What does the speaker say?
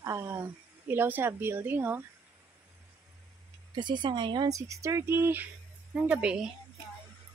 Ilaw sa building, oh. Kasi sa ngayon, 6:30 ng gabi.